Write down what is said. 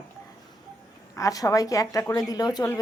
আর সবাইকে একটা করে দিলেও চলবে।